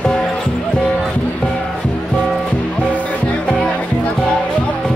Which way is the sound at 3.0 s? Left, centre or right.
Left.